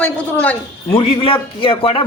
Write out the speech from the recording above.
নাই, প্রচুর নাই। মুরগিগুলা কয়টা?